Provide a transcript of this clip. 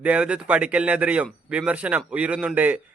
ദേവദത്ത് പടിക്കലിനെതിരെയും വിമർശനം ഉയരുന്നുണ്ട്.